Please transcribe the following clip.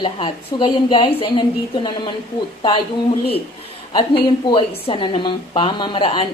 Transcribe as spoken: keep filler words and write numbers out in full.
Lahat. So gayon guys, ay nandito na naman po tayong muli. At ngayon po ay isa na namang pamamaraan.